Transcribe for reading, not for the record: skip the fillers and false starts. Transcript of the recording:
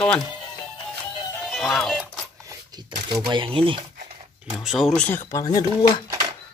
Kawan. Wow. Kita coba yang ini. Dinosaurusnya kepalanya dua.